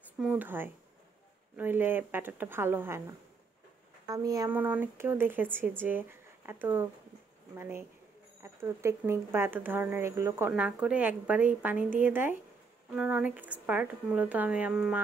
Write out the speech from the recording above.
Smooth হয়, নইলে ব্যাটারটা ভালো হয় না। আমি এমন অনেককেও দেখেছি যে এত টেকনিক বা এত ধরনের এগুলো না করে একবারেই পানি দিয়ে দেয়। ওনারা অনেক এক্সপার্ট। মূলত আমি আমার মা।